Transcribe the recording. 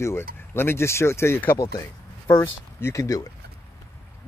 Do it. Let me just tell you a couple of things. First, you can do it.